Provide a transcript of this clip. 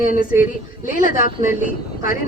ಸೇರಿ ಲೇ ಲಡಾಖ್ನಲ್ಲಿ ಕಾರ್ಯ.